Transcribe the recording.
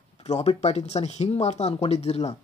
Robert Pattinson ಹಿಂಗೆ ಮಾಡ್ತಾ ಅನ್ಕೊಂಡಿದ್ದಿರಲ್ಲ.